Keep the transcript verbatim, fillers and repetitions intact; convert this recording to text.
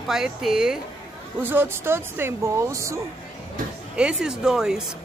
Paetê. Os outros todos têm bolso. Esses dois.